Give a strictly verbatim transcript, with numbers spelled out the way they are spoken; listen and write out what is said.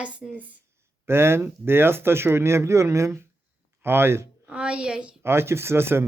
Ben beyaz taş oynayabiliyor muyum? Hayır. Hayır. Akif, sıra sende.